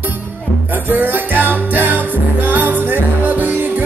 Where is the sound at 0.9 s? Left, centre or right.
Right.